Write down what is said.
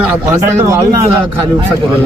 आज वाळूच खाली उपसा केलेला.